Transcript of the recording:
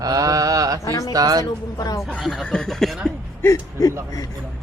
Ah, Para may assistant. pasalubong ka raw. Nakatutok yan ay. Ang laki ng kulang.